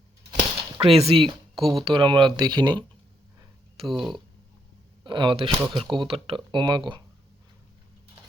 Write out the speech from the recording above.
Crazy কবুতর আমরা দেখিনি। তো আমাদের শখের কবুতরটা, ওমাগো।